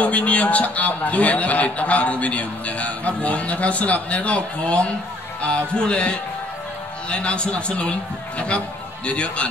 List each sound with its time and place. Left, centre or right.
0.0 s a man's voice: left